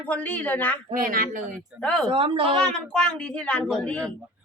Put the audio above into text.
พลลี่เลยนะ แม่นัดเลย เออ ซ้อมเลย เพราะว่ามันกว้างดีที่ลานพลลี่